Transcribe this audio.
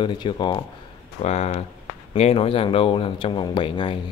thì chưa có. Và nghe nói rằng đâu là trong vòng 7 ngày.